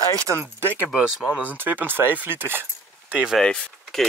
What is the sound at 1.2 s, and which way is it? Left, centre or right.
Speech, centre.